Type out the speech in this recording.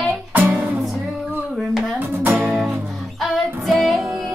To remember, a day.